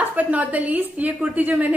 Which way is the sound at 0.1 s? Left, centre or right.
Right.